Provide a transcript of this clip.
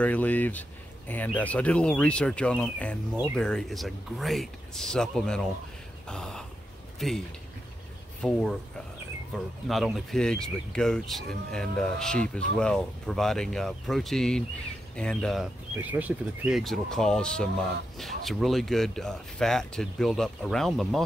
Leaves. And so I did a little research on them, and mulberry is a great supplemental feed for not only pigs but goats and sheep as well, providing protein, and especially for the pigs, it'll cause some really good fat to build up around the muscle.